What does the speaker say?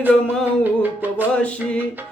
रमाऊ उपवाशी.